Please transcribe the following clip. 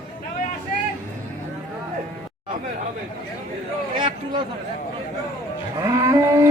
এক।